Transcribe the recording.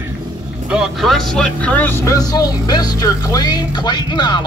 The Creslet Cruise Missile, Mr. Clean, Clayton Oliver.